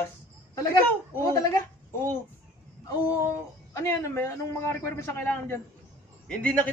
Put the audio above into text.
Talaga? Ikaw? Oo, talaga? Oo. Oo, ano yan? Anong mga requirements na kailangan dyan? Hindi na.